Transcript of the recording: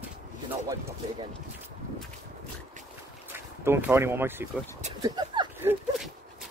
You should not wipe properly again. Don't tell anyone my secret.